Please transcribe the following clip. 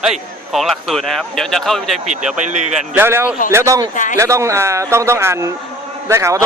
เอ้ยของหลักสูตรนะครับ เดี๋ยวจะเข้าใจผิดเดี๋ยวไปลือกัน แล้วต้องอ่านได้ข่าวว่า